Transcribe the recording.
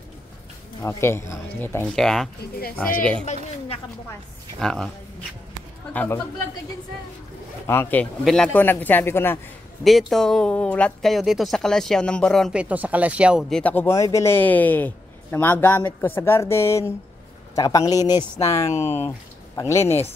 Okay. Ah, sige, thank you ha. Sige, sir. Ah, sige. Yung bag nyo nakabukas. Ah, oh. Mag-vlog ka dyan, sir. Okay. Bilang ko, sinabi ko na, dito, lahat kayo dito sa Calasiao, number 1 po ito sa Calasiao. Dito ako bumibili ng mga gamit ko sa garden, tsaka panglinis.